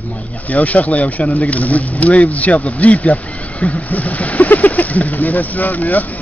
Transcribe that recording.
Manyak. Yavşakla yavşağın önünde gidelim. Burayı şey yaptım. Rip yap. Nefes vermiyor.